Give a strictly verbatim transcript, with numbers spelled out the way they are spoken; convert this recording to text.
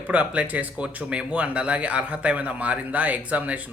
ఎప్పుడు అప్లై చేసుకోవచ్చు మేము, అండ్ అలాగే అర్హత ఏమైనా మారిందా, ఎగ్జామినేషన్.